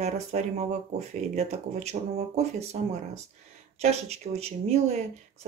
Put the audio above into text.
Растворимого кофе и для такого черного кофе самый раз. Чашечки очень милые.